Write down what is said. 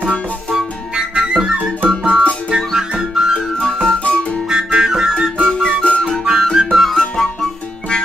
(no speech)